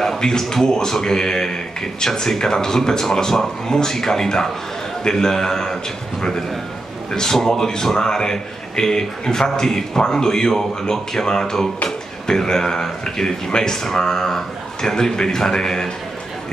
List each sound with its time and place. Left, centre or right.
0.2 s a man's voice: left
7.1 s a man's voice: centre